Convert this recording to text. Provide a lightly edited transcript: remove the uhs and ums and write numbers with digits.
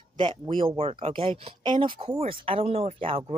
That will work, okay? And of course, I don't know if y'all grow.